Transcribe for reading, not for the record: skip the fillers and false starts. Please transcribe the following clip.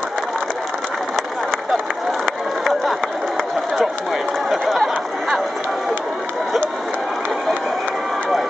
Drop mic.